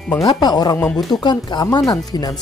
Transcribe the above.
Mengapa orang membutuhkan keamanan finansial?